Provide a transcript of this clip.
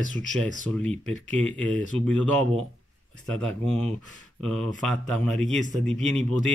È successo lì? Perché subito dopo è stata fatta una richiesta di pieni poteri.